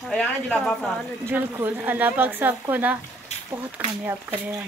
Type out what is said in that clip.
बिल्कुल, अल्लाह पाक सबको ना बहुत कामयाब करेगा।